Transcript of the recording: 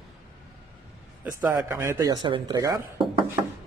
Esta camioneta ya se va a entregar.